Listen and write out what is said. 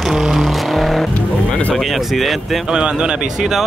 Bueno, ese pequeño accidente. Me mandó una pisita.